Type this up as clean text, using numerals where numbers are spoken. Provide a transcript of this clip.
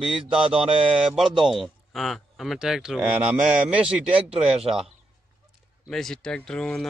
बीजता तो रे बळदों हूँ। हाँ, हमें ट्रैक्टर। एन हमें मेसी ट्रैक्टर है सा। मेसी ट्रैक्टर हूँ।